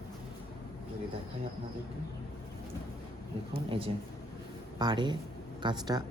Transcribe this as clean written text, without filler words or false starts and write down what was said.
যদি দেখাই আপনাদেরকে, দেখুন এই যে পাড়ে কাজটা।